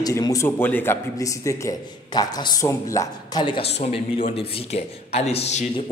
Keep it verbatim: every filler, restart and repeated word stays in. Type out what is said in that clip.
Jelimuso bɔlen ka publicité kɛ k'a ka son bila, k'ale ka son bɛ million de vues kɛ hali sini.